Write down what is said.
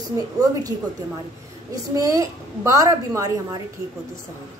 उसमें वो भी ठीक होती है हमारी। इसमें 12 बीमारी हमारी ठीक होती है शरीर।